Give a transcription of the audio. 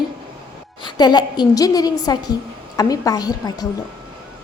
त्याला इंजिनिअरिंगसाठी आम्ही बाहेर पाठवलं.